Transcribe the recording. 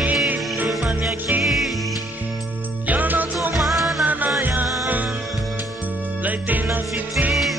Efa ny aky ianao to manana ihany lay tena fitia.